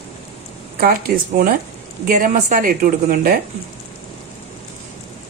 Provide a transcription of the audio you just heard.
1/4 teaspoon garam masala ഇട്ട് കൊടുക്കുന്നുണ്ട്.